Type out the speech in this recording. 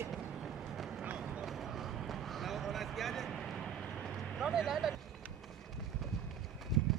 Unasikiaje? Naona inaenda.